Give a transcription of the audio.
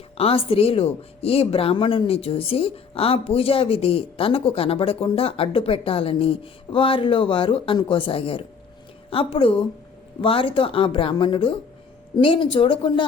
ఆ స్త్రీలు ఈ బ్రాహ్మణుణ్ణి చూసి ఆ పూజా విధి తనకు కనబడకుండా అడ్డుపెట్టాలని వారిలో వారు అనుకోసాగారు. అప్పుడు వారితో ఆ బ్రాహ్మణుడు, నేను చూడకుండా